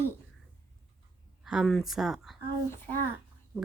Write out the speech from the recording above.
Hamsa.